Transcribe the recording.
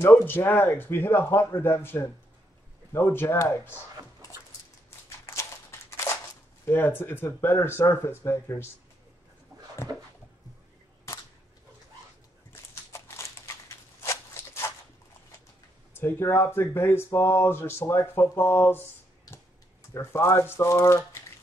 No Jags. We hit a Hunt redemption. No Jags. Yeah, it's a better surface, Bankers. Take your Optic baseballs, your select footballs, your 5-star.